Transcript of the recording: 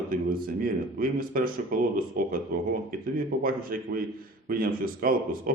Тобі, лицеміре, вийми спершу колоду з ока твого, і тоді побачиш, як вийнявши скалку з